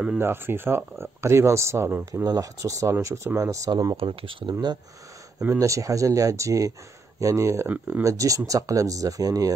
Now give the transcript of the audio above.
عملناها خفيفة قريبا للصالون. كما لاحظتوا الصالون، شفتوا معنا الصالون من قبل كيفاش خدمناه، عملنا شي حاجة اللي غتجي يعني ما تجيش مثقلة بزاف، يعني.